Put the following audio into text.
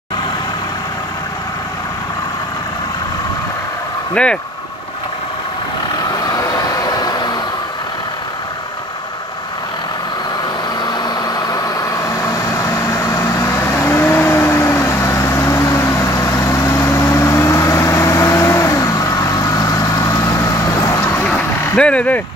Ναι. Ναι, ναι, ναι.